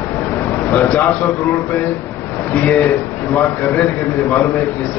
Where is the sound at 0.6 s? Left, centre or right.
Left.